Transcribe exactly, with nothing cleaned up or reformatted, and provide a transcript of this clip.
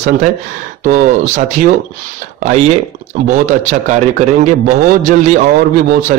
पसंद है। तो साथियों, आइए, बहुत अच्छा कार्य करेंगे, बहुत जल्दी और भी बहुत सारे।